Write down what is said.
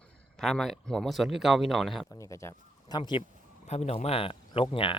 พามาหัวมาสวนคือเก่าพี่น้องนะครับ ตอนนี้ก็จะทำคลิปพาพี่น้องมาลกหญ้า